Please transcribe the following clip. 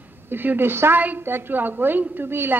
If you decide that you are going to be like